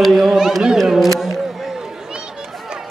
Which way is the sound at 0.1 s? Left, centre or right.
Centre.